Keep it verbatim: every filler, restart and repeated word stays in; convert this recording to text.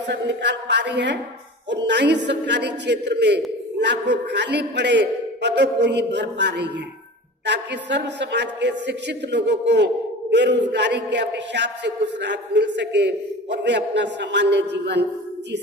अवसर निकाल पा रही है और न ही सरकारी क्षेत्र में लाखों खाली पड़े पदों को ही भर पा रही है, ताकि सर्व समाज के शिक्षित लोगों को बेरोजगारी के अभिशाप से कुछ राहत मिल सके और वे अपना सामान्य जीवन जी।